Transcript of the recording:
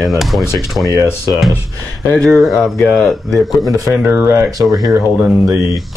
And the 2620S edger. I've got the equipment defender racks over here holding the